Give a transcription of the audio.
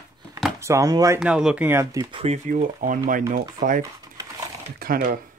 So I'm right now looking at the preview on my Note 5. It kind of